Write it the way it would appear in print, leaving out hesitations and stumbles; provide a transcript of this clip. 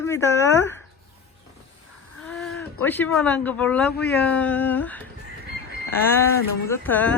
입니다. 꽃 심어놓은 거 보려고요. 아, 너무 좋다.